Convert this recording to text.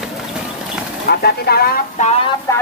Hati-hati dalam.